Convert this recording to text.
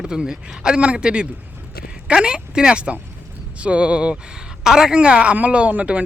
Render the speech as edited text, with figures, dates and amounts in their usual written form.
పడుతుంది, అది మనకు తెలియదు, కానీ తినేస్తాం. సో ఆ రకంగా అమ్మలో ఉన్నటువంటి.